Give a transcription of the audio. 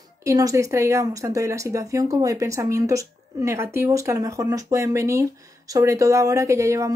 Y nos distraigamos tanto de la situación como de pensamientos negativos que a lo mejor nos pueden venir, sobre todo ahora que ya llevamos.